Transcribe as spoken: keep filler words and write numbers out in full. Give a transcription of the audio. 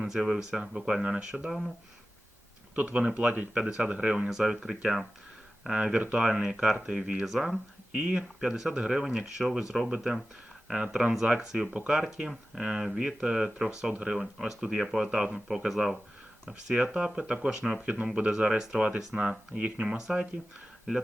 З'явився буквально нещодавно. Тут вони платять п'ятдесят гривень за відкриття е, віртуальної карти Visa і п'ятдесят гривень, якщо ви зробите е, транзакцію по карті е, від трьохсот гривень. Ось тут я поетапно показав всі етапи. Також необхідно буде зареєструватись на їхньому сайті. Для